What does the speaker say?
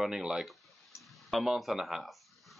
Running like a month and a half.